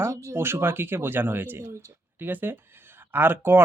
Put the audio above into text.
পশু পাখিকে বোঝানো হয়েছে, ঠিক আছে। আর কট।